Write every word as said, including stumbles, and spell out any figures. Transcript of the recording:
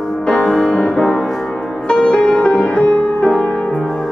(no speech)